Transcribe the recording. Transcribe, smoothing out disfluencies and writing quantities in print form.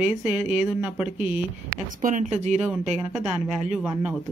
Base ఏది ఉన్నప్పటికీ ఎక్స్పోనెంట్లో 0 ఉంటే కనుక దాని వాల్యూ 1 అవుతుంది.